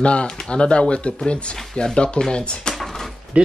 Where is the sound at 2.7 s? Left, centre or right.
Centre.